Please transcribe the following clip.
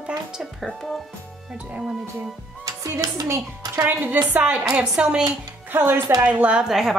Back to purple. What do I want to do? See, this is me trying to decide. I have so many colors that I love that I have.